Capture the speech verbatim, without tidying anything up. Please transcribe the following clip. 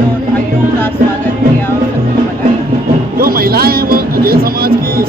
और भाइयों का स्वागत किया और सबको बधाई दी। जो महिलाएं हैं वो जैन समाज की।